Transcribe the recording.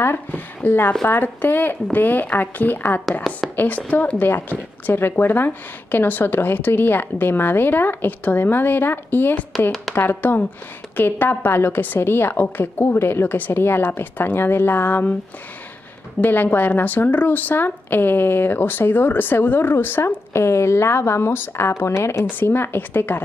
La parte de aquí atrás, esto de aquí. Si recuerdan que nosotros esto iría de madera, esto de madera y este cartón que tapa lo que sería o que cubre lo que sería la pestaña de la encuadernación rusa o pseudo rusa, la vamos a poner encima este cartón.